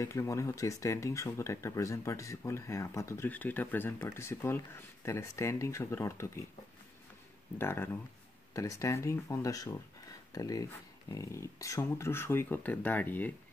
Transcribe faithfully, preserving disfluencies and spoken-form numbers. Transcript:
দেখলে মনে হচ্ছে স্ট্যান্ডিং শব্দটা একটা প্রেজেন্ট পার্টিসিপল। হ্যাঁ, আপাত দৃষ্টি এটা প্রেজেন্ট পার্টিসিপল। তাহলে স্ট্যান্ডিং শব্দের অর্থ কি? দাঁড়ানো। তাহলে standing on the শোর, তাহলে এই সমুদ্র সৈকতে দাঁড়িয়ে।